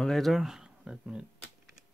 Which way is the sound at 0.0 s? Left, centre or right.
Centre.